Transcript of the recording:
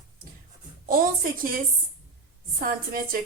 18 santimetre.